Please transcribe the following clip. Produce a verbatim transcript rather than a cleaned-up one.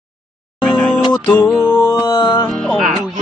ตัว